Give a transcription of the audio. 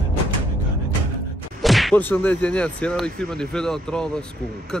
Përshëndetje njerëz, jena rikthy me një video të radhës ku në këtë.